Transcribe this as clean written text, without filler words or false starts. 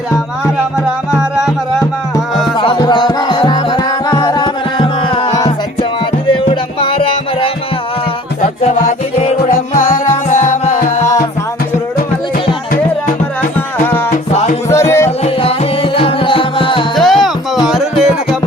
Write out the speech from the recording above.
రామ రామ రామ రామ రామ. రామ రామ రామ రామ రామ. సత్యవాది దేవుడమ్మ రామ రామ. సత్యవాది దేవుడమ్మ రామ రామ. స్వామి గురుడు మల్లయ్య రామ రామ. స్వామి రామ రామ. జయ అమ్మవారు రేణుకమ్మ.